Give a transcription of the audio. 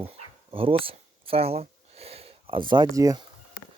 Груз цегла, а ззаді.